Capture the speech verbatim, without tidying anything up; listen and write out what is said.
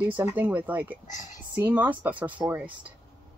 Do something with like sea moss, but for forest.